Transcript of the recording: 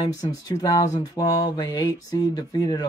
Since 2012, a 8 seed defeated a